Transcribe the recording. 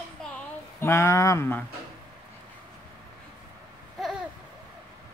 Mama.